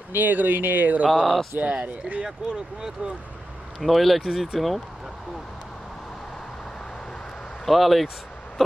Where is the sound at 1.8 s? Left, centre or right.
Right.